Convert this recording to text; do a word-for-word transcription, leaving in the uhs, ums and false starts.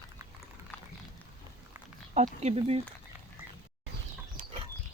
At gibi büyük.